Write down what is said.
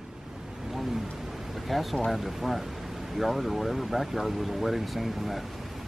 One, the castle had the front yard or whatever, backyard was a wedding scene from that.